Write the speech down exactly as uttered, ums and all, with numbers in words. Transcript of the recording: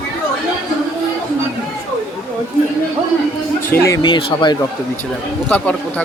ছেলে মেয়ে সবাই রক্ত দিচ্ছে। দেখো কোথাকার কোথা।